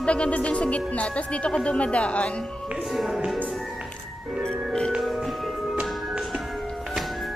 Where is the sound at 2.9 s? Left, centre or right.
Centre.